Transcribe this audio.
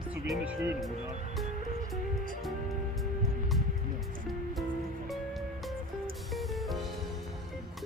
Zu wenig Höhenruder.